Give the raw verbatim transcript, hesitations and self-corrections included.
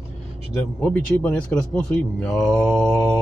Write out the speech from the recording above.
Și de obicei bănuiesc că răspunsul e miau.